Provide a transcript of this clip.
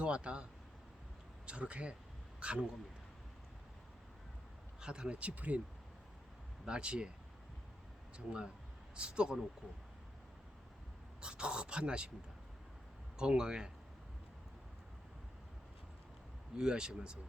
왔다 저렇게 가는 겁니다. 하단에 찌푸린 날씨에 정말 습도가 높고 텁텁한 날씨입니다. 건강에 유의하시면서.